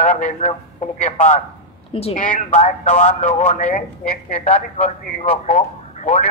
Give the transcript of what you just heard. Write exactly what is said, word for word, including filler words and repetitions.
Railway पुल के पास जी। तीन bike सवार लोगों ने एक तैतालीस वर्षीय युवक को गोली।